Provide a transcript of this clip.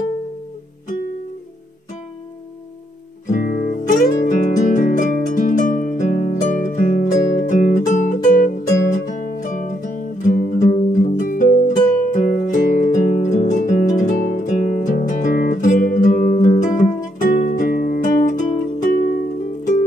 (no speech)